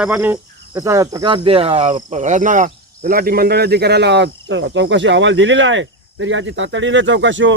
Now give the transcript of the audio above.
साहेबांनी त्याचा तक्रार यांना तलाठी मंडळ अधिकाऱ्याला चौकशी अहवाल दिलेला आहे, तर याची तातडीने चौकशी.